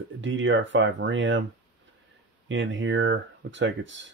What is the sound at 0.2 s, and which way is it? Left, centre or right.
Speech, right.